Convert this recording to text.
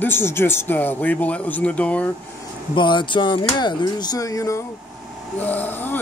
This is just a label that was in the door. But yeah, there's, you know,